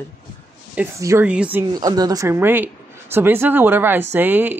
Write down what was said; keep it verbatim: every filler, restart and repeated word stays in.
If you're using another frame rate. So basically whatever I say,